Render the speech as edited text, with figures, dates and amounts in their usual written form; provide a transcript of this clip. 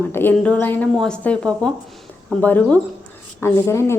ఎన్ని రోజులైనా మోస్తాయి పాపం బరువు. అందుకని నేను.